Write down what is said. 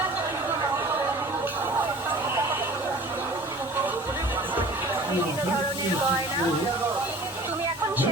বিভিন্ন ধরনের গয়না। তুমি এখন।